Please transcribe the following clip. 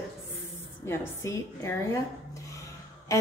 You know, seat area.